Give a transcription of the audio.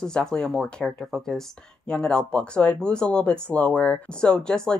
This is definitely a more character-focused young adult book, so it moves a little bit slower. So just like